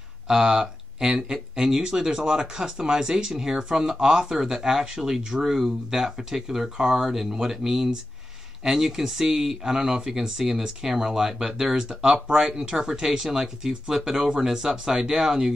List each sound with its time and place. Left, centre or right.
0.3 s speech: centre